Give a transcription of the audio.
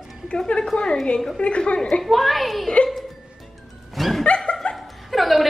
Go for the corner again. Go for the corner. Why? I don't know what